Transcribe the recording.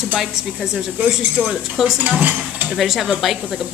To bikes because there's a grocery store that's close enough. If I just have a bike with like a